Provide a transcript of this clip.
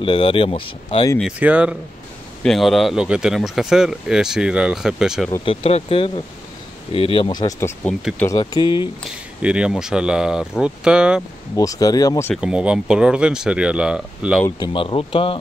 Le daríamos a iniciar. Bien, ahora lo que tenemos que hacer es ir al GPS Route Tracker. Iríamos a estos puntitos de aquí, iríamos a la ruta, buscaríamos y como van por orden sería la última ruta.